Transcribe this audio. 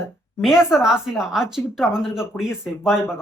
மேச ராசியில ஆட்சி பெற்று அமர்ந்திருக்கக்கூடிய செவ்வாய் பகவான்.